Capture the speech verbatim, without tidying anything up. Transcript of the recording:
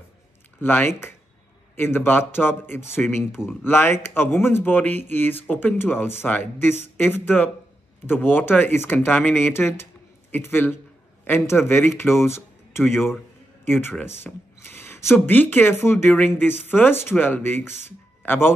Like in the bathtub, in swimming pool. Like a woman's body is open to outside. This, if the, the water is contaminated, it will enter very close to your uterus. So be careful during these first twelve weeks about.